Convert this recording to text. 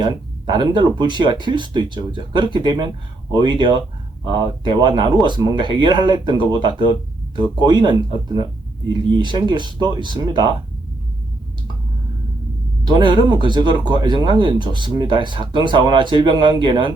나름대로 불씨가 튈 수도 있죠. 그죠? 그렇게 되면 오히려 대화 나누어서 뭔가 해결하려 했던 것보다 더 꼬이는 어떤 일이 생길 수도 있습니다. 돈의 흐름은 그저 그렇고 애정관계는 좋습니다. 사건, 사고나 질병관계는